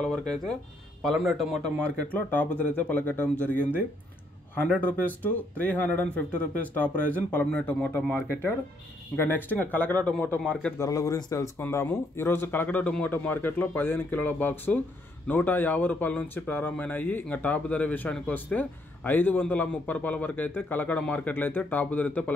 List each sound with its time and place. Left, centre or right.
0.0 s a man's voice: centre
2.0 s speech: left
8.3 s speech: left
10.8 s a man's voice: left
11.3 s speech: left